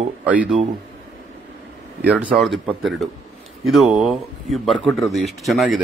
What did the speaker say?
5/2022. ಇದು ಬರ್ಕೊಟ್ಟಿರೋದು ಎಷ್ಟು ಚೆನ್ನಾಗಿದೆ.